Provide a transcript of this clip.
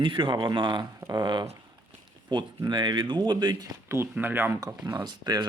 Ніфіга вона пот не відводить. Тут на лямках у нас теж.